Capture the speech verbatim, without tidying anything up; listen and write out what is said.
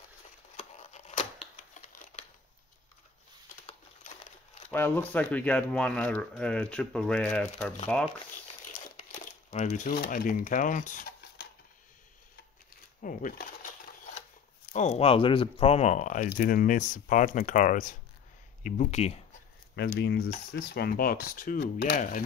Well, looks like we got one uh, triple rare per box. Maybe two, I didn't count. Oh, wait. Oh, wow, there is a promo. I didn't miss a partner card. Ibuki. Must be in this, this one box too. Yeah, I